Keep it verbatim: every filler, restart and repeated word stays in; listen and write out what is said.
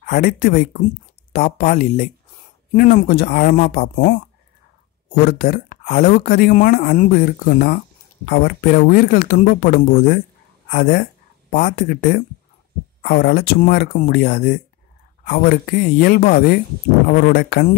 அடைத்து வைக்கும் தாப்பால் இல்லை. இன்னும் நம்ம கொஞ்சம் ஆழமாக பார்ப்போம். ஒருத்தர் அளவுக்கு அதிகமான அன்பு இருக்குன்னா அவர் பிற உயிர்கள் துன்பப்படும் போது அதை பார்த்துக்கிட்டு அவரால் சும்மா இருக்க முடியாது. அவருக்கு இயல்பாகவே அவரோட கண்கள்.